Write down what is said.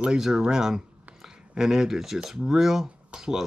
Laser around, and it is just real close.